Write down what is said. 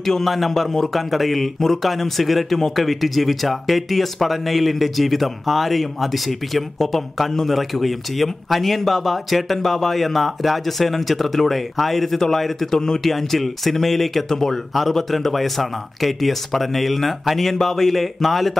101-ാം number മുറുക്കാൻ കടയിൽ മുറുക്കാനും സിഗരറ്റും ഒക്കെ വിറ്റ് ജീവിച്ച KTS പടന്നയിലിന്റെ ജീവിതം ആരെയും അതിശയിപ്പിക്കും, ഒപ്പം കണ്ണു നിറയ്ക്കുകയും ചെയ്യും. അനിയൻ ബാബ ചേട്ടൻ ബാബ എന്ന രാജസേനൻ ചിത്രത്തിലൂടെ 1995 സിനിമയിലേക്ക് എത്തുമ്പോൾ 62 വയസ്സാണ് KTS പടന്നയിലിന്. അനിയൻ ബാബയിലെ 4